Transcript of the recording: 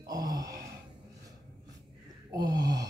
Oh. Oh.